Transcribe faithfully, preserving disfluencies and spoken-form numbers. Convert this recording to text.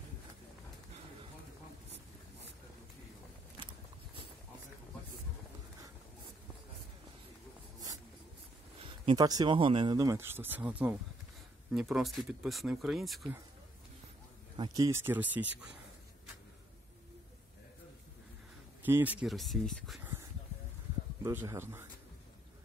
І так всі вагони, не думайте, що це от знову Дніпровський підписаний українською, а київський російською. Київський російською. Дуже гарно.